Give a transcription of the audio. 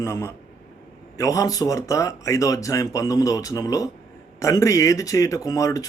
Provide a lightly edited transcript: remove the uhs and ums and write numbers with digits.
ఉన్నామా? యోహాను సువార్త 5వ అధ్యాయం 19వ వచనంలో తండ్రి ఏది చేయుట కుమారుడు.